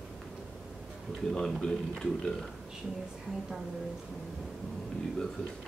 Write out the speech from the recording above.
Okay, now I'm going into the She has high tolerance level. Liver first.